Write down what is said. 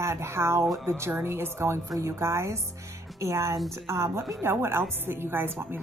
And how the journey is going for you guys. And let me know what else that you guys want me